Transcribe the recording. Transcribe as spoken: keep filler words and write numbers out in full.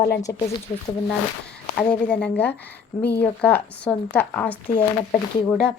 చెప్పేసి చూస్తూ ఉన్నారు. అదేవిధంగా మీ యొక్క సొంత ఆస్తి అయినప్పటికీ కూడా.